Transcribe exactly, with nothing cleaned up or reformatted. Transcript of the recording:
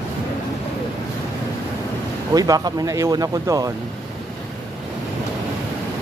Uy, baka may naiwan ako doon.